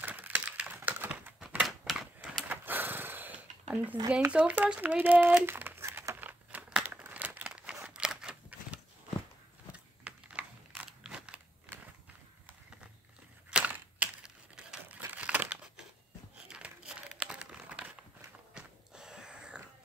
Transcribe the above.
I'm just getting so frustrated.